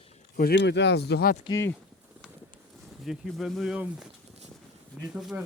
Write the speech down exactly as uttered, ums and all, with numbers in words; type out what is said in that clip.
Wchodzimy teraz do chatki, gdzie hibernują nietoperze.